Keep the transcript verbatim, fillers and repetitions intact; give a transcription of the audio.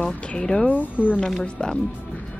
Kato, who remembers them?